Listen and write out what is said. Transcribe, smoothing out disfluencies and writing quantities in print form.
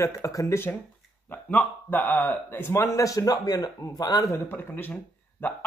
A condition that not that its muannath should not be for another, they put a condition that.